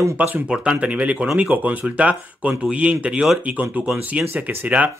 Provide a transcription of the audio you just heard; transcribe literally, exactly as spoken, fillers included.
Un paso importante a nivel económico, consulta con tu guía interior y con tu conciencia, que será.